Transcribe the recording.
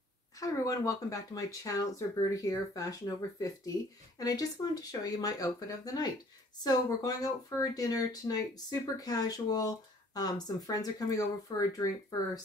Hi everyone, welcome back to my channel. It's Roberta here, Fashion Over 50, and I just wanted to show you my outfit of the night. So we're going out for dinner tonight, super casual. Some friends are coming over for a drink first.